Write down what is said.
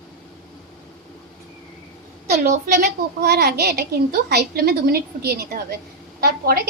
তো লো ফ্লেমে কুক হওয়ার আগে এটা কিন্তু হাই ফ্লেমে 2 মিনিট ফুটিয়ে নিতে হবে, তারপরে।